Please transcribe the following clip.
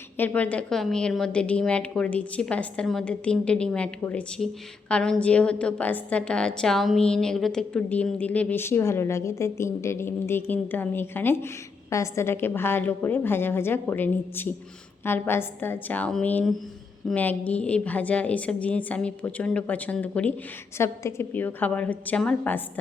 এরপর দেখো আমি এর মধ্যে ডিম অ্যাড করে দিচ্ছি। পাস্তার মধ্যে 3টে ডিম অ্যাড করেছি, কারণ যেহেতু পাস্তাটা চাউমিন এগুলোতে একটু ডিম দিলে বেশি ভালো লাগে, তাই 3টে ডিম দিয়ে কিন্তু আমি এখানে পাস্তাটাকে ভালো করে ভাজা ভাজা করে নিচ্ছি। আর পাস্তা, চাউমিন, ম্যাগি এই ভাজা এইসব জিনিস আমি প্রচণ্ড পছন্দ করি। সবথেকে প্রিয় খাবার হচ্ছে আমার পাস্তা।